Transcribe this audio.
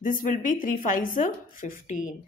This will be 3 5s 15.